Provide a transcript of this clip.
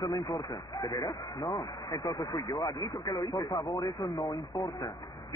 Eso no importa. ¿De veras? No. Entonces fui yo, admito que lo hice. Por favor, eso no importa.